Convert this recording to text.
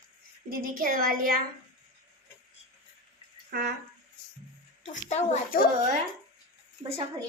दीदी खेळवालिया. हा. पुस्तक वाचू. बघतोय. बसा खाली.